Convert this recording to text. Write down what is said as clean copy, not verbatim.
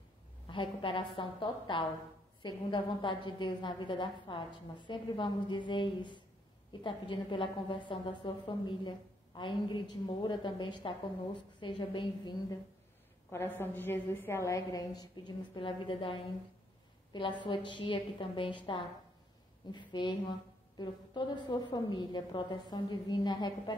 A recuperação total, segundo a vontade de Deus na vida da Fátima. Sempre vamos dizer isso. E está pedindo pela conversão da sua família. A Ingrid Moura também está conosco, seja bem-vinda. O coração de Jesus se alegra, a gente pedimos pela vida da Ingrid, pela sua tia que também está enferma, por toda a sua família, proteção divina, recuperação.